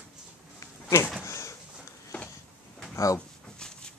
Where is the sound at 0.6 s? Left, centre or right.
Left.